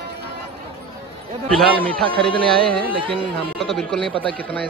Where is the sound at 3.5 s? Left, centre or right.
Centre.